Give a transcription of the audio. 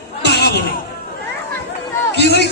বাড়াবো না। কি হয়েছে?